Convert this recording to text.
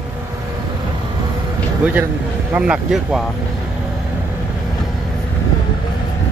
หรือจะน้ำหนักเยอะกว่า